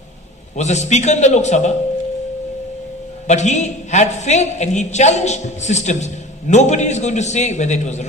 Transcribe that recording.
Was a speaker in the Lok Sabha, but he had faith and he challenged systems. Nobody is going to say whether it was